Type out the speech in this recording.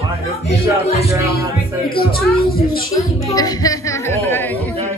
You got your music machine. Oh, okay.